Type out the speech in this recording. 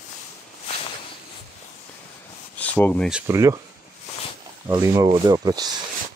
Svog me isprljio, ali ima vode, opraće se.